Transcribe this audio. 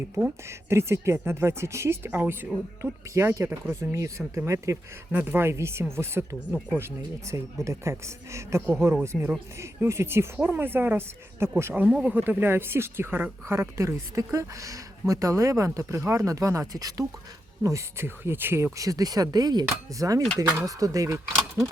Типу 35 на 26, а ось тут 5, я так розумію, сантиметрів на 2,8 висоту. Ну, кожний оцей буде кекс такого розміру. І ось ці форми зараз також Алмо виготовляє всі ж ті характеристики. Металева, антипригарна, 12 штук. Ну, ось цих ячейок 69 замість 99. Ну,